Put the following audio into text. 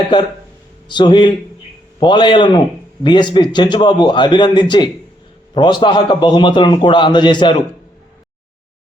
Shekhar, సుహీల్, పోలయ్యలను DSP Chenchubabu అభినందించి ప్రోత్సాహక బహుమతులను కూడా అందజేశారు.